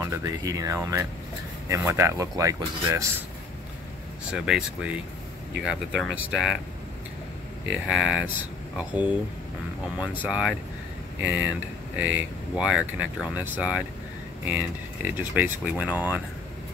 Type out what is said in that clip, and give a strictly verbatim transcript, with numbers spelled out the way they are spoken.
Onto the heating element, and what that looked like was this. So basically you have the thermostat, it has a hole on, on one side and a wire connector on this side, and it just basically went on.